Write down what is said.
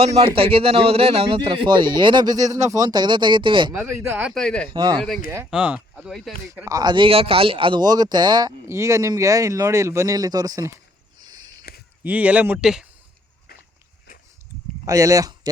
Phone ಮಾಡಿ ತೆಗಿದಾನೆ ಹೋದ್ರೆ ನಮ್ಮ ಹತ್ರ ಫೋನ್ ಏನೇ ಬಿಸಿ ಇದ್ರೆ ನಾವು ಫೋನ್ ತೆಗ್ದೇ ತೆಗಿತೀವಿ. ಮಾತ್ರ ಇದು ಆಡ್ತಾ ಇದೆ ನೀವ್ ಹೇಳ್ದಂಗೆ. ಅದು ಐತಾ ಇದೆ correct. ಅದೀಗ ಖಾಲಿ ಅದು ಹೋಗುತ್ತೆ. ಈಗ ನಿಮಗೆ ಇಲ್ಲಿ ನೋಡಿ, ಇಲ್ಲಿ ಬನ್ನಿ, ಇಲ್ಲಿ ತೋರಿಸ್ತೀನಿ. ಈ ಎಲೆ ಮುಟ್ಟಿ, ಆ ಎಲೆ.